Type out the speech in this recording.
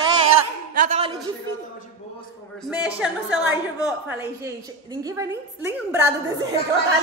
É, ela tava ali de boa, conversando, mexendo no celular de boa. Falei, gente, ninguém vai nem lembrar do desenho que ela tá.